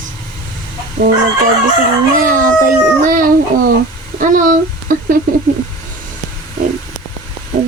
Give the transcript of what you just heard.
Oh, nagkagising na. Tayo na. Oh. Ano?